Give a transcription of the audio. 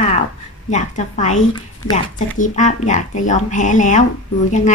า อยากจะ fight อยากจะ give up อยากจะยอมแพ้แล้ว หรือยังไง